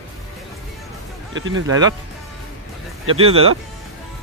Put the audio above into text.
¿Ya tienes la edad? ¿Ya tienes la edad?